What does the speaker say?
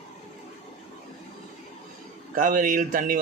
காவேரியில் தண்ணி.